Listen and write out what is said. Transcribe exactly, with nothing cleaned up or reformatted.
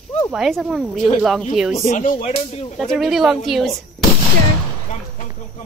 Why is that one really long fuse? Anu, why don't you? That's a really long fuse. Sure. Come, come, come, come.